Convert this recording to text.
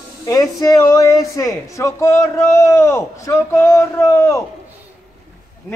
SOS, ¡socorro! ¡Socorro!